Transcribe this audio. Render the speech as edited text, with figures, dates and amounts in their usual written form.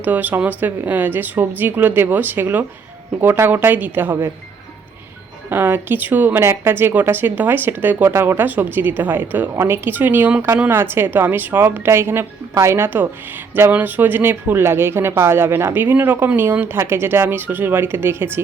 তো সমস্ত যে সবজিগুলো দেবো সেগুলো গোটা গোটাই দিতে হবে। কিছু মানে একটা যে গোটা সিদ্ধ হয় সেটাতে গোটা গোটা সবজি দিতে হয়। তো অনেক কিছু নিয়ম কানুন আছে, তো আমি সবটা এখানে পাই না। তো যেমন সজনে ফুল লাগে, এখানে পাওয়া যাবে না। বিভিন্ন রকম নিয়ম থাকে যেটা আমি শ্বশুরবাড়িতে দেখেছি।